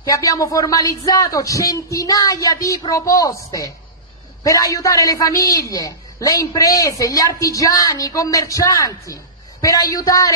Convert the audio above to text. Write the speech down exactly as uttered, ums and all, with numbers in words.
Che abbiamo formalizzato centinaia di proposte per aiutare le famiglie, le imprese, gli artigiani, i commercianti, per aiutare.